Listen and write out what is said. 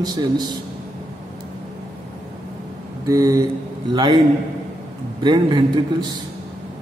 Cells, they line brain ventricles.